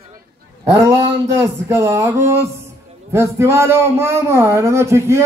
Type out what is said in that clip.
Erlandas Galagus, festivalio mama Elena Čekienė.